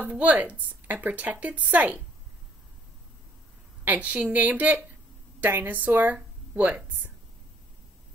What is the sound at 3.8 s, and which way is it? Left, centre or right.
A woman's voice, right.